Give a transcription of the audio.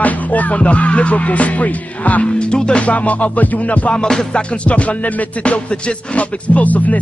Off on the lyrical spree. I do the drama of a Unabomber, cause I construct unlimited dosages of explosiveness.